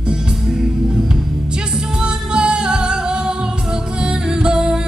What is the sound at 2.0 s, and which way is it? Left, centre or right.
Music, right.